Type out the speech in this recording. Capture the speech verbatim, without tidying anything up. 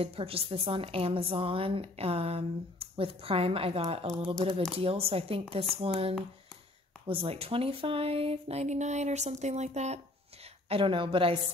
Did purchase this on Amazon. Um, with Prime, I got a little bit of a deal. So I think this one was like twenty-five ninety-nine or something like that. I don't know, but I